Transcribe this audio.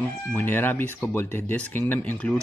Monera भी इसको बोलते हैं। This kingdom includes